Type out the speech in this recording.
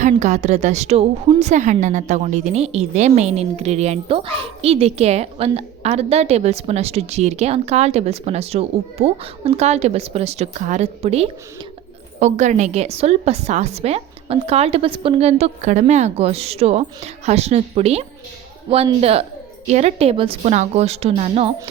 ಹಣ್ಣು ಗಾತ್ರದಷ್ಟು ಹುಣಸೆ ಹಣ್ಣನ್ನು ತಗೊಂಡಿದ್ದೀನಿ. ಇದೇ ಮೇನ್ ಇಂಗ್ರೀಡಿಯೆಂಟು. ಇದಕ್ಕೆ ಒಂದು ಅರ್ಧ ಟೇಬಲ್ ಸ್ಪೂನಷ್ಟು ಜೀರಿಗೆ, ಒಂದು ಕಾಲು ಟೇಬಲ್ ಸ್ಪೂನಷ್ಟು ಉಪ್ಪು, ಒಂದು ಕಾಲು ಟೇಬಲ್ ಸ್ಪೂನಷ್ಟು ಖಾರದ ಪುಡಿ, ಒಗ್ಗರಣೆಗೆ ಸ್ವಲ್ಪ ಸಾಸಿವೆ, ಒಂದು ಕಾಲು ಟೇಬಲ್ ಸ್ಪೂನ್ಗಂತೂ ಕಡಿಮೆ ಆಗುವಷ್ಟು ಅರ್ಶಿಣದ ಪುಡಿ, ಒಂದು 2 ಟೇಬಲ್ ಸ್ಪೂನ್ ಆಗುವಷ್ಟು ನಾನು.